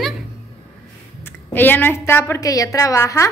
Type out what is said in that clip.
Ella no está porque ella trabaja.